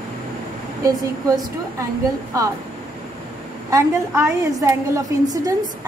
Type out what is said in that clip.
is equals to angle R. Angle I is the angle of incidence.